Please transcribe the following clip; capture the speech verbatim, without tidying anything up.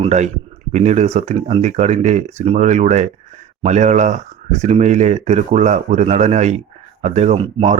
ഉണ്ടായി. പിന്നീട് സത്യൻ അന്തിക്കാടിന്റെ സിനിമകളിലൂടെ മലയാള സിനിമയിലെ തിരക്കുള്ള ഒരു നടനായി അദ്ദേഹം മാറുകയുണ്ടായി.